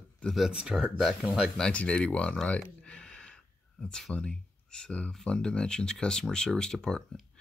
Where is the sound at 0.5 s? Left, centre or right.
Centre.